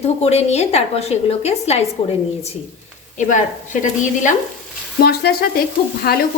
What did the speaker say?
করে নিয়ে তারপর সেগুলোকে স্লাইস করে নিয়েছি। এবার সেটা দিয়ে দিলাম। মশলার সাথে খুব ভালো।